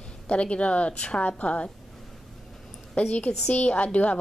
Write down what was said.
Gotta get a tripod. As you can see, I do have